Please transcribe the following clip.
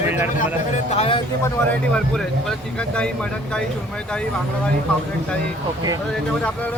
मिळणार तुम्हाला. आपल्याकडे थाळ्यांची पण व्हरायटी भरपूर आहेत. परत चिकन थाळी, मटन थाळी, सुरमई थाळी, बांगडा थाळी, पापलेट थाळी. परत याच्यामध्ये आपल्याकडे.